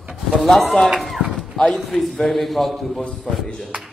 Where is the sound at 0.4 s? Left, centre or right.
Centre.